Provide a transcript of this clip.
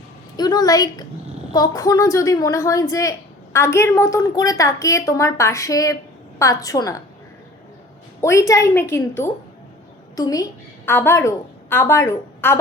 Like কখনো যদি মনে হয় যে আগের মতন করে তাকে তোমার পাশে পাচ্ছ না, ওই টাইমে কিন্তু তুমি আবারও আবারও।